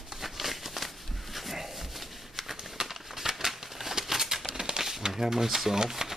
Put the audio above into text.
I have myself